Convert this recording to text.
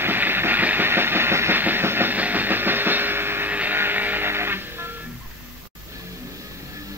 (no speech)